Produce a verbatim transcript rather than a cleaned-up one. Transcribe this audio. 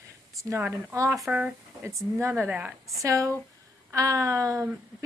It's not an offer. It's none of that. So, um,